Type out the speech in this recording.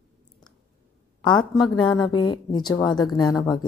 ಆತ್ಮಜ್ಞಾನವೇ ನಿಜವಾದ ಜ್ಞಾನವಾಗಿದೆ.